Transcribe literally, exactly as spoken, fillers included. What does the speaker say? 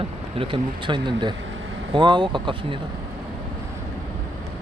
이렇게 뭉쳐 있는데 공항하고 가깝습니다.